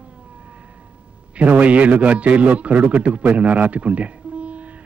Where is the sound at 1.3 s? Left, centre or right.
Right.